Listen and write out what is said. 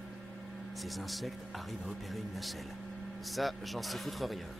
Ces insectes arrivent à opérer une nacelle. Ça, j'en sais foutre rien.